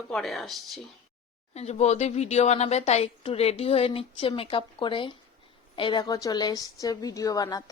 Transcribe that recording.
পরে আসছি। এই যে বৌদি ভিডিও বানাবে, তাই একটু রেডি হয়ে নিচ্ছে মেকআপ করে। এই দেখো চলে এসছে ভিডিও বানাতে।